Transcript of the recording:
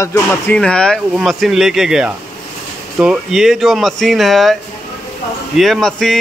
जो मशीन है वो मशीन लेके गया। तो ये जो मशीन है, ये मशीन।